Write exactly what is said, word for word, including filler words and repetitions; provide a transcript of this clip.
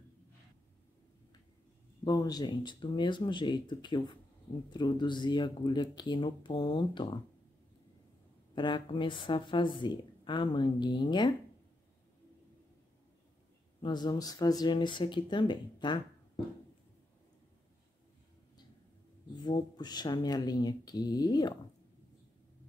Bom, gente, do mesmo jeito que eu introduzi a agulha aqui no ponto, ó, pra começar a fazer a manguinha, nós vamos fazer nesse aqui também, tá? Vou puxar minha linha aqui, ó.